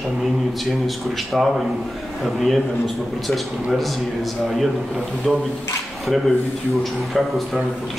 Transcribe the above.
Mijenjaju cijene, iskorištavaju vrijeme, odnosno proces konverzije za jednokratnu dobit, trebaju biti uočeni kako od strane potrošača.